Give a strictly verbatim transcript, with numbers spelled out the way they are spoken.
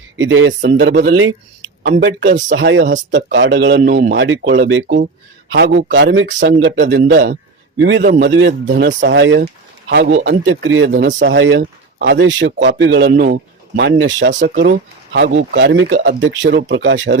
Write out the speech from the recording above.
ಇದೇ ಸಂದರ್ಭದಲ್ಲಿ ಅಂಬೇಡ್ಕರ್ ಸಹಾಯ ಹಸ್ತ ಕಾರ್ಡ್ಗಳನ್ನು ಮಾಡಿಕೊಳ್ಳಬೇಕು ಹಾಗೂ ಕಾರ್ಮಿಕ ಸಂಘಟದಿಂದ ವಿವಿಧ ಮದುವೆ ಧನ ಸಹಾಯ ಹಾಗೂ ಅಂತ್ಯಕ್ರಿಯೆ ಧನ ಸಹಾಯ ಆದೇಶ ಕಾಪಿಗಳನ್ನು ಮಾನ್ಯ ಶಾಸಕರು ಹಾಗೂ ಕಾರ್ಮಿಕ ಅಧ್ಯಕ್ಷರು ಪ್ರಕಾಶ್.